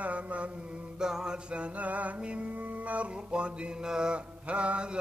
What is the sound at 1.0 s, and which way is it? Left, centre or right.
Mantra, centre.